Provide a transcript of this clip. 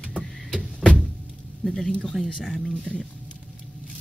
Dadalhin ko kayo sa aming trip.